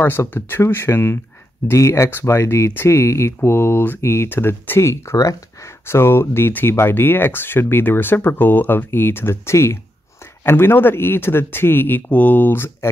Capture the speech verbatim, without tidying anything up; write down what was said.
Our substitution, dx by dt equals e to the t, correct? So dt by dx should be the reciprocal of e to the t. And we know that e to the t equals